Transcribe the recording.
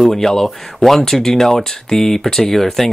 Blue and yellow, one to denote the particular thing.